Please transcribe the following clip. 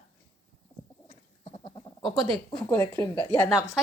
꼬꼬대 꼬꼬대 그런가. 야, 나.